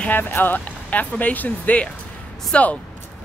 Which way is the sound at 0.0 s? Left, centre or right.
Left.